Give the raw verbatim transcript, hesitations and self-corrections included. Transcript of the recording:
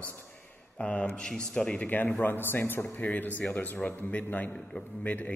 Um, she studied again around the same sort of period as the others, around the mid mid.